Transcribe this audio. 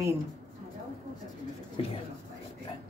Julia.